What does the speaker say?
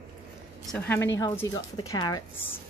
So how many holes you got for the carrots?